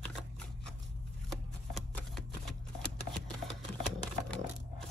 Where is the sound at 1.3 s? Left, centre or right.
Centre.